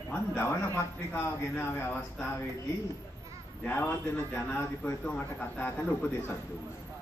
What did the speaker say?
මං ධවල පත්‍රිකාව ගෙනාවේ අවස්ථාවේදී ජයවර්ධන ජනාධිපතිතුමා මට කතා කරලා උපදෙසක් දුන්නා.